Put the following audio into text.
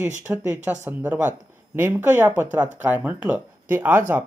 ज्येष्ठतेच्या संदर्भात नेमकं या पत्रात काय म्हटलं ते आज.